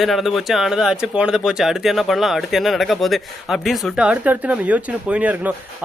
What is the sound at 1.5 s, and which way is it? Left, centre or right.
Speech, centre.